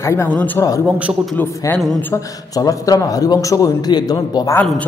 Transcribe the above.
हुनुहुन्छ र हरिवंशको ठुलो फ्यान हुनुहुन्छ। चलचित्रमा हरिवंशको इन्ट्री एकदमै बवाल हुन्छ।